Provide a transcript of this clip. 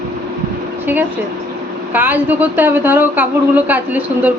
ঠিক আছে, কাজ তো করতে হবে। ধরো কাপড়গুলো কাচলে সুন্দর।